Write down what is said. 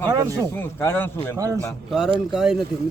કારણ શું? કારણ શું એમ ટૂંકમાં? કારણ કાંઈ નથી.